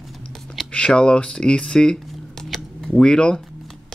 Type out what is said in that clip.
Shellos EC, Weedle.